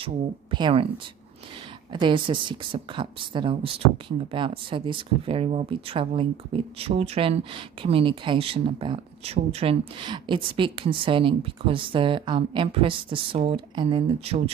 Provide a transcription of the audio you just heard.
Parent. There's the Six of Cups that I was talking about. So this could very well be traveling with children, communication about the children. It's a bit concerning because the Empress, the Sword, and then the children.